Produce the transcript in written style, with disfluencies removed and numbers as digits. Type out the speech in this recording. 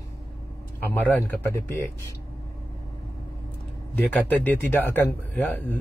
Amaran kepada PH. Dia kata dia tidak akan ya,